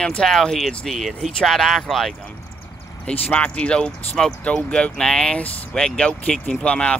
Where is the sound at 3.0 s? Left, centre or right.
Centre.